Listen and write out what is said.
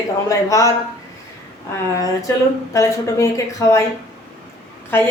গামলায় ভাত। চলুন তাহলে ছোটো মেয়েকে খাওয়াই, খাইয়ে।